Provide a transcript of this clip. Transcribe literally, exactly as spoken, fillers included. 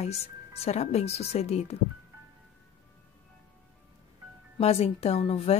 Será bem-sucedido. Mas então, no verso